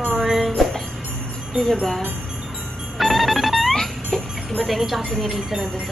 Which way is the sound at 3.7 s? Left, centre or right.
Centre.